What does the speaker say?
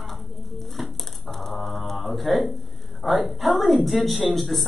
Okay. All right. How many did change the